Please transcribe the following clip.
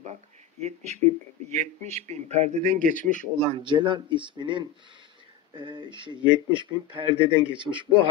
Bak 70 bin perdeden geçmiş olan Celal isminin 70 bin perdeden geçmiş. Bu.